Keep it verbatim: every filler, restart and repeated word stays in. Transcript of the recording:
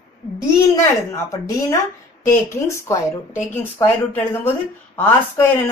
டின்னு தான் எழுதணும். அப்போ Tina taking square root. Taking square root எழுதும்போது ஆர் ஸ்கொயர் என்ன?